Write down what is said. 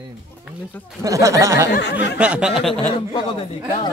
¿Dónde estás? Es un poco delicado.